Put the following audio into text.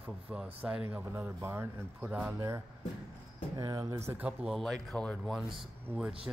Of siding of another barn and put on there. And there's a couple of light colored ones which